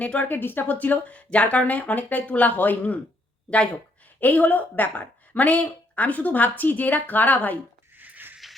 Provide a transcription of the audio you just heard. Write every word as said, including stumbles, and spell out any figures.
নেটওয়ার্কের ডিস্টার্ব হচ্ছিল, যার কারণে অনেকটাই তোলা হয়নি। যাই হোক, এই হলো ব্যাপার। মানে আমি শুধু ভাবছি যে এরা কারা ভাই।